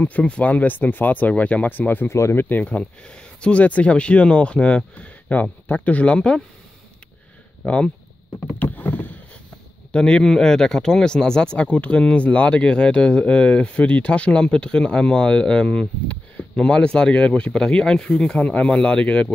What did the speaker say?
5 Warnwesten im Fahrzeug, weil ich ja maximal 5 Leute mitnehmen kann. Zusätzlich habe ich hier noch eine, ja, taktische Lampe. Ja. Daneben der Karton ist ein Ersatzakku drin, Ladegeräte für die Taschenlampe drin, einmal normales Ladegerät, wo ich die Batterie einfügen kann, einmal ein Ladegerät, wo